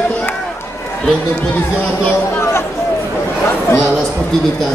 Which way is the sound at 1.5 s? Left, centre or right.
Left.